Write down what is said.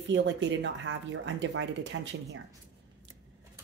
Feel like they did not have your undivided attention here.